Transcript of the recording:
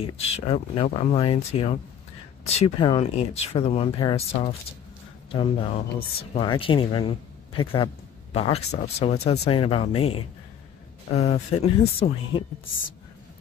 Each. Oh, nope, I'm lying to you. £2 each for the one pair of soft dumbbells. Well, I can't even pick that box up, so what's that saying about me? Fitness weights.